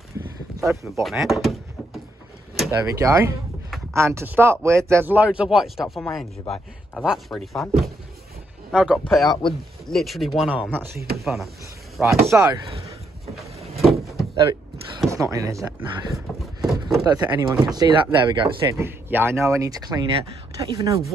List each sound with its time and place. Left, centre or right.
0.2 s a sound: centre
1.0 s speech: centre
2.5 s a sound: centre
2.9 s speech: centre
5.9 s speech: centre
13.7 s door: centre
15.0 s speech: centre
16.3 s a sound: centre
17.0 s speech: centre